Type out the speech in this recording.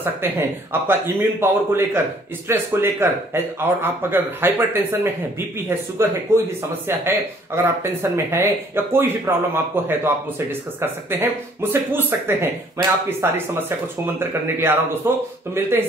सकते हैं। आपका इम्यून पावर को लेकर, स्ट्रेस को लेकर, और आप अगर हाइपरटेंशन में है, बीपी है, शुगर है, कोई भी समस्या है, अगर आप टेंशन में हैं या कोई भी प्रॉब्लम आपको है तो आप मुझसे डिस्कस कर सकते हैं, मुझसे पूछ सकते हैं। मैं आपकी सारी समस्या को छूमंतर करने के लिए आ रहा हूं दोस्तों। तो मिलते हैं।